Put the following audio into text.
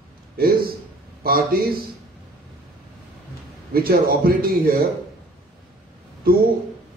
Is parties which are operating here to